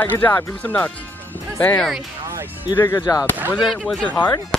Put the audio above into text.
Good job. Give me some knucks. Bam. Scary. You did a good job. Was it hard?